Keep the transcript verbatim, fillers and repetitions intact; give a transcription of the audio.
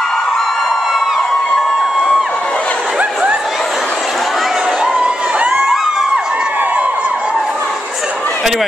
Anyway.